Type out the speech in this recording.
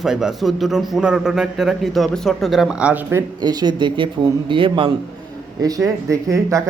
Fibre 14 ton 15 ton একটা truck নিতে হবে। চট্টগ্রাম আসবেন, এসে দেখে ফোন দিয়ে মাল এসে দেখে টাকা।